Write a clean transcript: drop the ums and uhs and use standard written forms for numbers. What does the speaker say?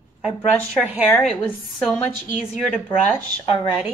I brushed her hair. It was so much easier to brush already.